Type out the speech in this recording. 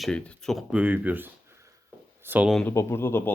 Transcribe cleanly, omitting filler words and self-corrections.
Şeydir. Çox böyük bir salondur. Bax burada da.